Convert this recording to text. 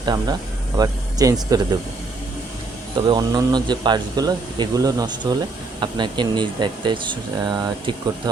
আমরা আবার চেঞ্জ করে দেব। তবে অন্য অন্য যে পার্টসগুলো, এগুলো নষ্ট হলে আপনাকে নিজ দায়িত্বে ঠিক করতে হবে।